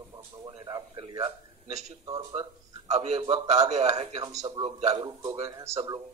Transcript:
को हम लोगों ने अडॉप्ट कर लिया। निश्चित तौर पर अब ये वक्त आ गया है कि हम सब लोग जागरूक हो गए हैं, सब लोगों।